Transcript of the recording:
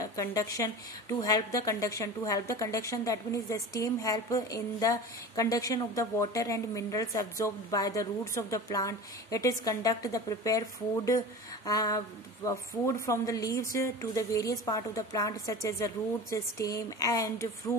Conduction, to help the conduction, to help the conduction, that means the stem help in the conduction of the water and minerals absorbed by the roots of the plant. It is conduct the prepare food from the leaves to the various part of the plant such as the roots, stem and fruit.